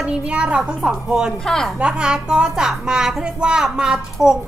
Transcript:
วันนี้เนี่ยเราทั้งสองคน ค่ะ นะคะ ก็จะมาเขาเรียกว่ามาชง